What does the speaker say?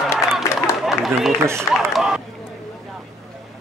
Jeden też.